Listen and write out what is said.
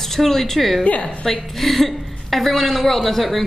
It's totally true. Yeah. Like, everyone in the world knows what room